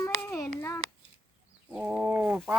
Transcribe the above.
ไม่เห็นนะ โอ้ป้า